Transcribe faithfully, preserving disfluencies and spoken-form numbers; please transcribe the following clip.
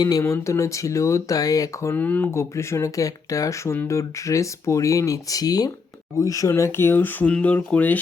নেমন্তন্ন ছিল, তাই এখন গোপলু সোনাকে একটা সুন্দর ড্রেস পরিয়ে নিচ্ছি। বাবুই সোনাকেও সুন্দর করে।